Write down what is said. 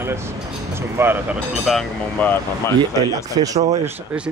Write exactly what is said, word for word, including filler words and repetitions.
Es, es un bar, o sea, lo explotan como un bar normal. Y el acceso es, es.